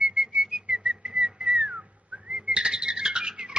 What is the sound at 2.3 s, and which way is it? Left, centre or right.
Bird, centre.